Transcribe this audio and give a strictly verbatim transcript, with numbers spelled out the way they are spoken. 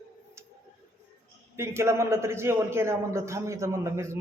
पिंकीला म्हणलं तरी जेवण केलं, म्हणलं थांब इथं, म्हणलं मी.